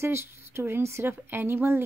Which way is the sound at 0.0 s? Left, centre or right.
Right.